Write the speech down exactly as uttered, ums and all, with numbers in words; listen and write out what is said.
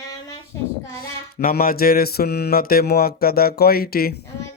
নামাজ শেষ করা। নামাজের সুন্নতে মুআক্কাদা কয়টি? নামাজের।